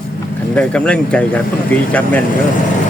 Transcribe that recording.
คันได้กำลังใจจากคุณปีจับแม่นเด้อ